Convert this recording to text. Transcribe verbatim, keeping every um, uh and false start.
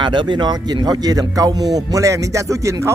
เด้อพี่น้องกินข้าวจีถึงเก้าหมูมื้อแรกนี้จะสู้กินข้าว